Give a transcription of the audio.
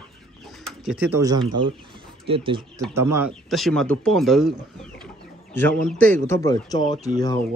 Ces thiaj tau zag ntawd. Ces tas mas tab sis mas tus poj ntawd zag ua ntej kuv thov plaws tso ces yog.